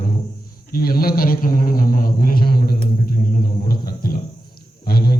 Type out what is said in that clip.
ಈ ಎಲ್ಲ ಕಾರ್ಯಕ್ರಮಗಳು ನಮ್ಮ ವೀರಶೈವ ಮಠದಲ್ಲಿ ಬಿಟ್ಟರೆ ಎಲ್ಲೂ ನಾವು ನೋಡೋಕ್ಕಾಗ್ತಿಲ್ಲ. ಹಾಗಾಗಿ.